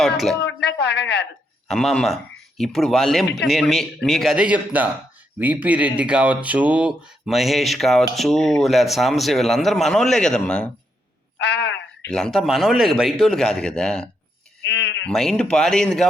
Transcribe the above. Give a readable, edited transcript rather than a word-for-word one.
కావట్లే. ఉన్నా కూడా కాదు. అమ్మ అమ్మ ఇప్పుడు వాళ్ళేం, నేను మీకు అదే చెప్తున్నా, విపి రెడ్డి కావచ్చు, మహేష్ కావచ్చు, లేదా సాంబశివ, వీళ్ళందరూ మనోళ్ళే కదమ్మా. వీళ్ళంతా మనోళ్ళే, బయట వాళ్ళు కాదు కదా. మైండ్ పాడైంది.